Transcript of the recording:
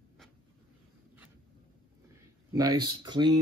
Nice, clean.